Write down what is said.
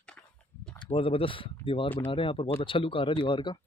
बहुत ज़बरदस्त दीवार बना रहे हैं यहाँ पर, बहुत अच्छा लुक आ रहा है दीवार का।